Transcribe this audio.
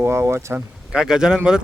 वा वा, छान. काय गजानन मदत.